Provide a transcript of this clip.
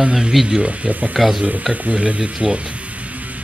В данном видео я показываю, как выглядит лот.